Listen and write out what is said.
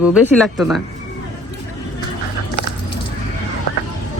বেশি লাগতো না।